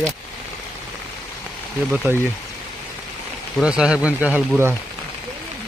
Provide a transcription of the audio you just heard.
ये बताइए, पूरा साहेबगंज का हाल बुरा है।